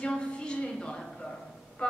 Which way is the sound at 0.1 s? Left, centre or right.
Centre.